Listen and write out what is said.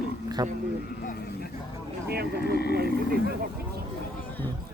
ครับ